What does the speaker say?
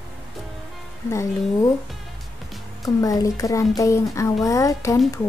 Lalu kembali ke rantai yang awal dan